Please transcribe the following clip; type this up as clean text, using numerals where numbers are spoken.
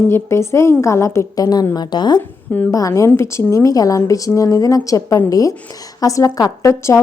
అని చెప్పేసి ఇంకా అలా పెట్టాను అనమాట. బాగానే అనిపించింది. మీకు ఎలా అనిపించింది అనేది నాకు చెప్పండి. అసలు కట్టొచ్చా?